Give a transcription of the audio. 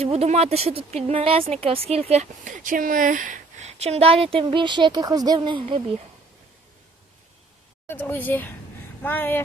Буду мати ще тут підберезники, оскільки чим далі, тим більше якихось дивних грибів. Друзі, маю я.